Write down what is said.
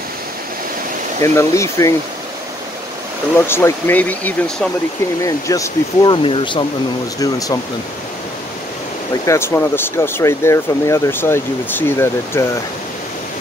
In the leafing, it looks like maybe even somebody came in just before me or something and was doing something. Like that's one of the scuffs right there from the other side. You would see that it